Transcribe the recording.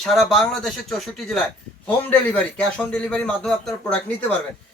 সারা বাংলাদেশের 64 জেলায় home delivery, cash on ডেলিভারির মাধ্যমে আপনারা প্রোডাক্ট নিতে পারবেন।